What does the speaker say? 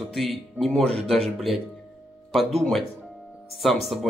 Ты не можешь даже, блядь, подумать сам с собой.